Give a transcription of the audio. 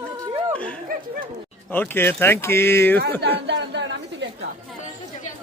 Okay, thank you. দাঁড়ান দাঁড়ান দাঁড়ান, আমি তুলি একটা।